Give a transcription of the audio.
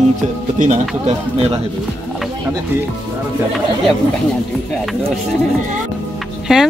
Betina sudah merah itu. Nanti di Ya bukannya terus. Hen.